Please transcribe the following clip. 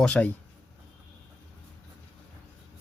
বসাই।